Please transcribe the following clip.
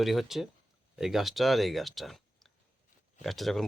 তৈরি হচ্ছে এই গাছটা আর এই গাছটা। গাছটা যখন।